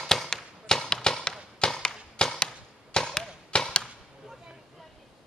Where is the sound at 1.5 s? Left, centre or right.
Left.